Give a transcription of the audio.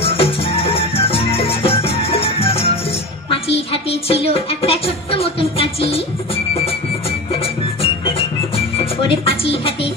পাঁচির হাতে ছিল একটা ছোট্ট মতন কাঁচি, ওরে পাঁচির হাতে।